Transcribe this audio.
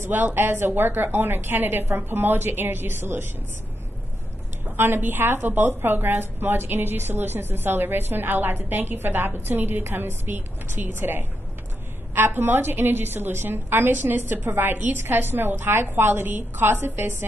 As well as a worker-owner candidate from Pamoja Energy Solutions. On the behalf of both programs, Pamoja Energy Solutions and Solar Richmond, I would like to thank you for the opportunity to come and speak to you today. At Pamoja Energy Solution, our mission is to provide each customer with high quality, cost-efficient,